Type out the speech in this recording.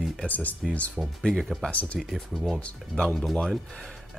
SSDs for bigger capacity if we want down the line.